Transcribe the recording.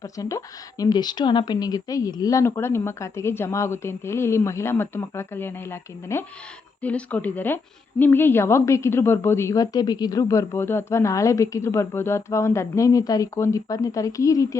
ನಿಮ್ದು ಎಷ್ಟು ಹಣ ಪೆಂಡಿಂಗ್ ಇರುತ್ತೆ ಎಲ್ಲನೂ ಕೂಡ ನಿಮ್ಮ ಖಾತೆಗೆ ಜಮಾ ಆಗುತ್ತೆ ಅಂತೇಳಿ ಇಲ್ಲಿ ಮಹಿಳಾ ಮತ್ತು ಮಕ್ಕಳ ಕಲ್ಯಾಣ ಇಲಾಖೆಯಿಂದಲೇ ತಿಳಿಸ್ಕೊಟ್ಟಿದ್ದಾರೆ. ನಿಮಗೆ ಯಾವಾಗ ಬೇಕಿದ್ದರೂ ಬರ್ಬೋದು, ಇವತ್ತೇ ಬೇಕಿದ್ದರೂ ಬರ್ಬೋದು, ಅಥವಾ ನಾಳೆ ಬೇಕಿದ್ದರೂ ಬರ್ಬೋದು, ಅಥವಾ ಒಂದು 15ನೇ ತಾರೀಕು, ಒಂದು 20ನೇ ತಾರೀಕು ಈ ರೀತಿ.